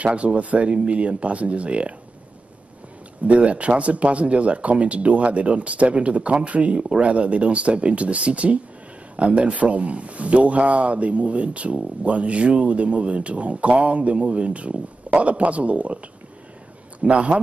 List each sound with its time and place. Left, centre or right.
0.0 s speech: right
3.3 s speech: right
17.0 s speech: right